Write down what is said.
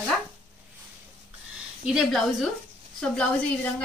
ఇదే blouse. So blouse ఈ విధంగా.